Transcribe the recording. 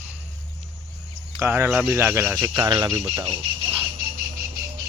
કારેલા બી લાગેલા છે, કારેલા બી બતાવો.